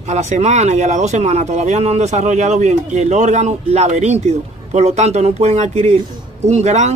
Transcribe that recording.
A la semana y a las 2 semanas todavía no han desarrollado bien el órgano laberíntido, por lo tanto no pueden adquirir un gran